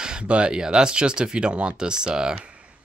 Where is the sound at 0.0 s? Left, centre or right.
Right.